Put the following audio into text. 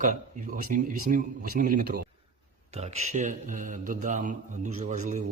8 мм. Так, ще додам дуже важливу.